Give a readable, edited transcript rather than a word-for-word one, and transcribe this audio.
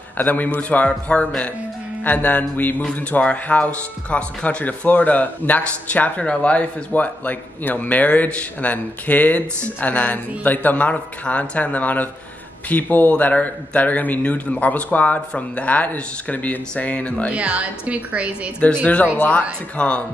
And then we moved to our apartment. And then we moved into our house across the country to Florida. Next chapter in our life is what? Like, you know, marriage and then kids. And then like the amount of content, the amount of people that are gonna be new to the Marble Squad from that is just gonna be insane. And like, yeah, it's gonna be crazy. There's a lot to come.